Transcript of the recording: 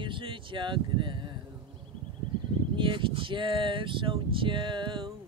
Życia grę. Niech cieszą cię.